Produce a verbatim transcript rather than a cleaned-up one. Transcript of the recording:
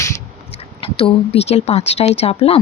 তো বিকেল পাঁচটায় চাপলাম।